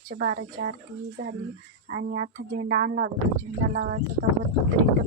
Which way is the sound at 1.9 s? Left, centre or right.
Right.